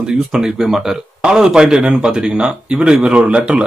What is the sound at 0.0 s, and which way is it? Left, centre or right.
Speech, centre.